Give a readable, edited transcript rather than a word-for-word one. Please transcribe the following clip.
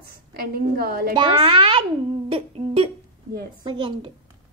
Ending letters. Dad. D. Yes. Again. D.